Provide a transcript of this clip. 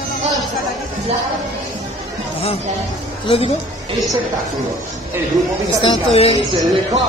Ajá. ¿Qué le digo? Espectáculos. El grupo Está todavía. Es el mejor.